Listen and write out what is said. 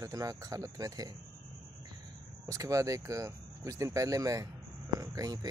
दर्दनाक हालत में थे। उसके बाद एक कुछ दिन पहले मैं कहीं पे।